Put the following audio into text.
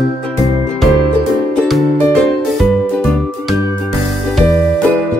(no speech)